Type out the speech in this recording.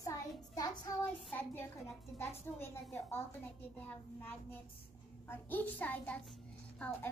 Sides. That's how I said they're connected. That's the way that they're all connected. They have magnets on each side. That's how.